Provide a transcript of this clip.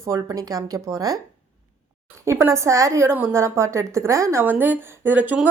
Fold பண்ணி காமிக்க போகிறேன். இப்போ நான் சாரியோட முந்தான பார்ட் எடுத்துக்கிறேன். நான் வந்து இதில் சுங்க.